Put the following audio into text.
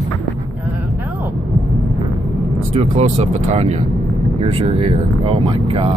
No. Let's do a close-up of Tanya. Here's your ear. Oh my God.